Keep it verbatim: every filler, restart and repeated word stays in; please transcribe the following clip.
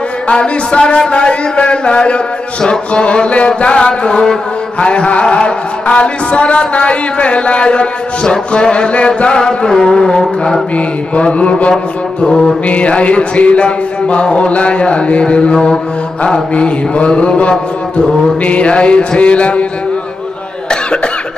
আলী সারা নাই বেলায়ত সকলে জানো, হায় হায় আলী সারা নাই বেলায়ত সকলে জানো। আমি বলবো দুনিয়ায় ছিলাম মাওলা আলীর লোক, আমি বলবো দুনিয়ায় ছিলাম।